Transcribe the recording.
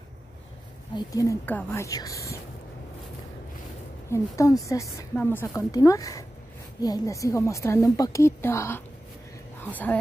Ahí tienen caballos. Entonces vamos a continuar. Y ahí les sigo mostrando un poquito. Vamos a ver.